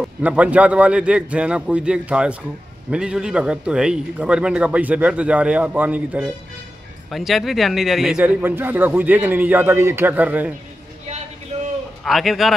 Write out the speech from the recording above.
न पंचायत वाले देखते हैं ना कोई देखता है इसको। मिली जुली भगत तो है ही, गवर्नमेंट का पैसे व्यर्थ जा रहे हैं पानी की तरह। पंचायत भी ध्यान नहीं दे रही है। नहीं दे रही, पंचायत का कोई देखने नहीं जाता कि ये क्या कर रहे हैं। आखिरकार।